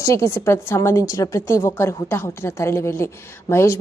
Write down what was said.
ఇండస్ట్రీకి సంబంధించిన ప్రతి ఒక్కరు హుటాహుటిన తరలి వెళ్లి మహేష్.